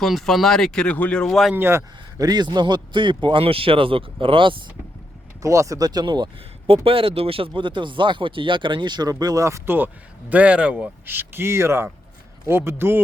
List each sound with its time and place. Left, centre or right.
0.0 s speech: centre
1.5 s speech: right
2.1 s a man's voice: right
5.4 s speech: right
7.5 s a man's voice: right
9.7 s speech: right
11.0 s speech: right